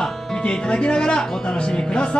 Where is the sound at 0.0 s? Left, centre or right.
Centre.